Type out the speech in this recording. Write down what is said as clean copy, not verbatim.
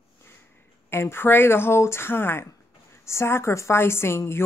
And pray the whole time, sacrificing